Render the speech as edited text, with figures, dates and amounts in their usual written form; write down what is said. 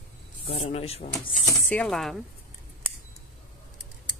Agora, nós vamos selar.